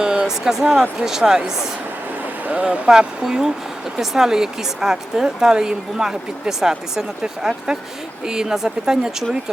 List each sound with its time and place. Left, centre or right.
0.0 s a sound: centre
0.6 s speech: centre
2.5 s speech: right